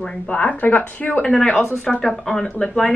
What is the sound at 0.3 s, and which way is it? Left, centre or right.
Speech, left.